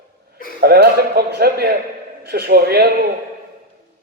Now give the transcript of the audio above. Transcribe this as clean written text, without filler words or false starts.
Ale na tym pogrzebie przyszło wielu.